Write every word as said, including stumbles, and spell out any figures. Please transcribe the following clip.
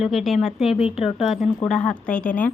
ಆಲೂಗೆಡ್ಡೆ ಮತ್ತು ಬೀಟ್ರೋಟು ಅದನ್ನು ಕೂಡ ಹಾಕ್ತಾ ಇದ್ದೇನೆ.